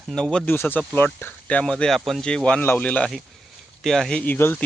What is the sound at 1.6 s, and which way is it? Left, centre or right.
Speech, centre.